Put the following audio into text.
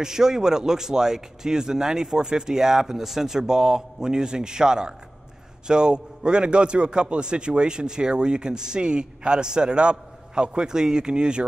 To show you what it looks like to use the 9450 app and the sensor ball when using ShotArc. So we're going to go through a couple of situations here where you can see how to set it up, how quickly you can use your